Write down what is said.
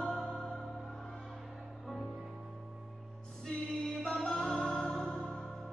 Sibaba.